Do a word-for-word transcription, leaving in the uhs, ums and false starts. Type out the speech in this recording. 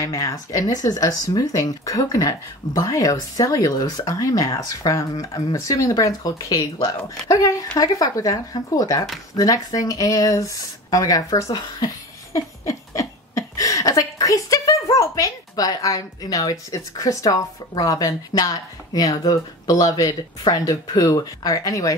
Mask, and this is a smoothing coconut biocellulose eye mask from, I'm assuming the brand's called K-Glow. Okay, I can fuck with that. I'm cool with that. The next thing is, oh my god, first of all, I was like, Christopher Robin, but I'm, you know, it's, it's Christoph Robin, not, you know, the beloved friend of Pooh. All right, anyway.